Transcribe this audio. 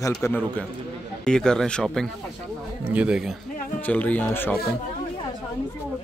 Help करने रुके हैं। ये कर रहे हैं शॉपिंग, ये देखें चल रही है यहाँ शॉपिंग।